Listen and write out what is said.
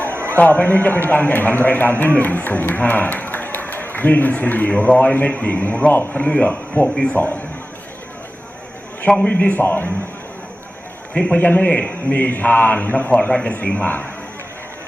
ต่อไปนี้จะเป็นการแข่งขันรายการที่ 105 วิ่ง 400 เมตรหญิงรอบคัดเลือกพวกที่ 2 ช่องวิ่งที่ 2 ทิพยเนตรมีชาญนครราชสีมา